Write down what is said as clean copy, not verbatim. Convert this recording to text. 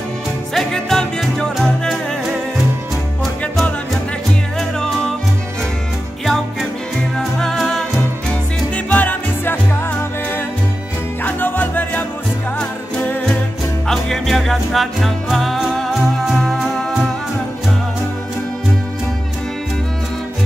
Sé que también lloraré, porque todavía te quiero. Y aunque mi vida sin ti para mí se acabe, ya no volveré a buscarte, aunque me haga tanta falta.